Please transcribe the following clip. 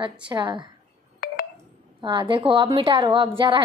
अच्छा हाँ देखो अब मिटा रहो, अब जा रहा।